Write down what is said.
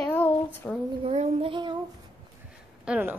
House, round the ground the house. I don't know.